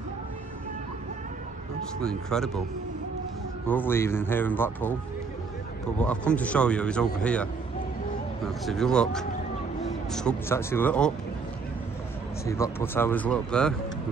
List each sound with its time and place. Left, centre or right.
2.0 s a man's voice: centre
3.6 s a man's voice: centre
5.9 s a man's voice: centre
8.6 s a man's voice: centre
12.4 s a man's voice: centre